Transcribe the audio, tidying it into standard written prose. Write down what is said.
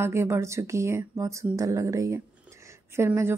आगे बढ़ चुकी है, बहुत सुंदर लग रही है। फिर मैं जो